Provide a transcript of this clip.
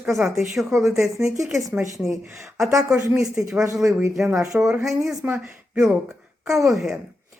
Сказати, що холодець не тільки смачний, а також містить важливий для нашого організму білок колаген.